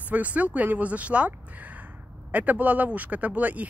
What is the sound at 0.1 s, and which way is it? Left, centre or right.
Speech, right.